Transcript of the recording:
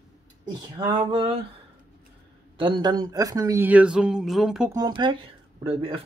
Ich habe... Dann öffnen wir hier so ein Pokémon-Pack. Oder wir öffnen.